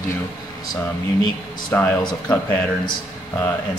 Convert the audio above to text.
Do some unique styles of cut patterns and